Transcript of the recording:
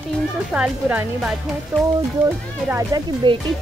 300 साल पुरानी बात है। तो जो राजा की बेटी।